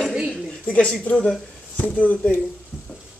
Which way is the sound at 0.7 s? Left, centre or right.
Centre.